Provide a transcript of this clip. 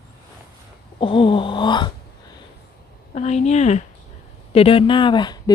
โอ้โห อะไรเนี่ย เดี๋ยวเดินหน้าไปเดี๋ยว